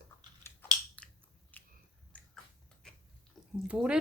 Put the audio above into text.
모래.